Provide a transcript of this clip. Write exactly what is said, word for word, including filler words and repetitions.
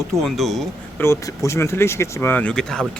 Auto 원두. 그리고 트- 보시면 틀리시겠지만 여기 다 이렇게.